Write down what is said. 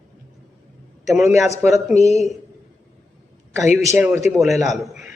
त्यामुळे मी आज परत काही विषयांवरती बोलायला आलो.